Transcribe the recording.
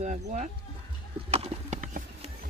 Agua.